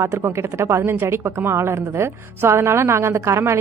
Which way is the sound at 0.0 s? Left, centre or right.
Right.